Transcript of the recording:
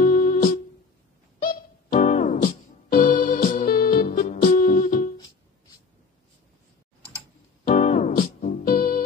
(no speech)